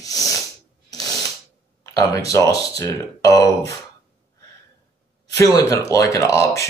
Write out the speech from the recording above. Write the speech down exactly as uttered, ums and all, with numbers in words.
I'm exhausted of feeling like an option.